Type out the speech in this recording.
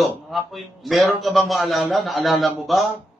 Mga po yung Meron ka bang maalala? Naalala mo ba?